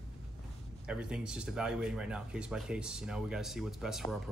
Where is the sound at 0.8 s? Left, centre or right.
Centre.